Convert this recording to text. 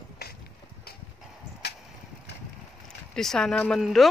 Di sana mendung.